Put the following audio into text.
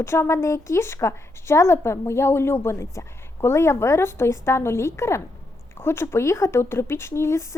Хоча в мене є кішка, щелепи моя улюблениця. Коли я виросту і стану лікарем, хочу поїхати у тропічні ліси.